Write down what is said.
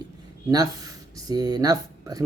Naf, si naf.